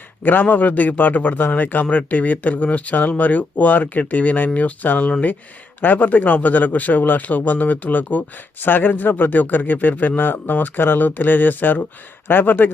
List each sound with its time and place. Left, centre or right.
0.2 s a man's voice: left